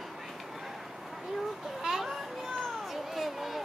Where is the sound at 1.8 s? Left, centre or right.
Centre.